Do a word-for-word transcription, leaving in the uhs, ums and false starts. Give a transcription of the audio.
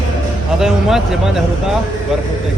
На даний момент для мене грудна, верх грудних.